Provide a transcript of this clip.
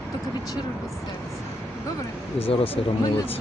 Тільки від щирого серця. Добре? І зараз Іра Ми не молиться.